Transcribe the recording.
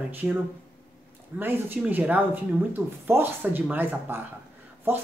Tarantino. Mas o filme em geral é um filme muito força demais a barra. Força.